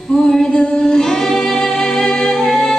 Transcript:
For the